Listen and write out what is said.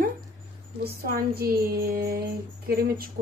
بصوا عندي كريمة شوكولاتة.